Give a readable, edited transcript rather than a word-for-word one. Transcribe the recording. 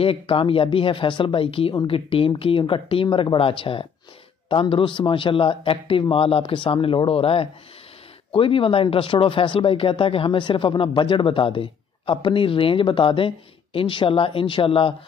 ये कामयाबी है फैसल भाई की, उनकी टीम की, उनका टीम वर्क बड़ा अच्छा है। तंदुरुस्त माशाल्लाह एक्टिव माल आपके सामने लोड हो रहा है। कोई भी बंदा इंटरेस्टेड हो, फैसल भाई कहता है कि हमें सिर्फ अपना बजट बता दें, अपनी रेंज बता दें, इंशाल्लाह इंशाल्लाह।